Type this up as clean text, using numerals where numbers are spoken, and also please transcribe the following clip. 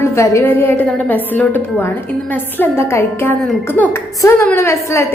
വരി വരിയായിട്ട് നമ്മുടെ മെസ്സിലോട്ട് പോവാണ്. ഇന്ന് മെസ്സിൽ എന്താ കഴിക്കാന്ന് നമുക്ക് നോക്കാം. സോ നമ്മുടെ മെസ്സിലെത്തി.